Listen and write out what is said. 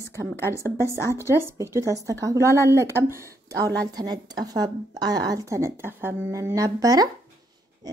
እስከምቀርጽበት ሰዓት ድረስ ቤቱ ተስተካክሎ አላለቀም። ጣውላ አልተነጠፈምም ነበረ።